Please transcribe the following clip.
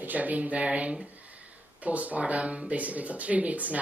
Which I've been wearing postpartum basically for 3 weeks now.